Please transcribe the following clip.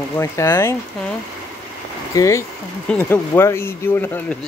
Go inside? Huh? Good. What are you doing under the